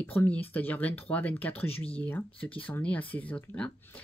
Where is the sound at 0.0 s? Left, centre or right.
Centre.